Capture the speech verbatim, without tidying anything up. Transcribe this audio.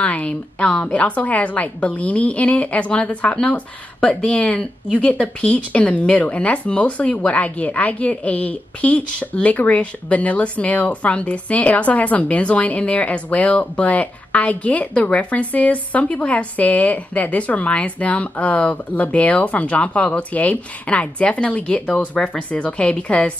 Um, it also has like Bellini in it as one of the top notes, but then you get the peach in the middle, and that's mostly what I get. I get a peach, licorice, vanilla smell from this scent. It also has some benzoin in there as well, but I get the references. Some people have said that this reminds them of La Belle from Jean Paul Gaultier, and I definitely get those references, okay, because